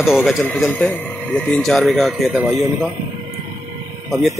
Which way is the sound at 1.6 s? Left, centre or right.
Centre.